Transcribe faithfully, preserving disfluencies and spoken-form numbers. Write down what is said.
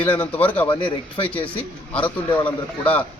వీలైనంత వరకు అవన్నీ రెక్టిఫై చేసి అర్హత ఉండే వాళ్ళందరికీ కూడా.